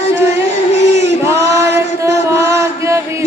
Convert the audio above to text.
जय हे भारत भाग्य.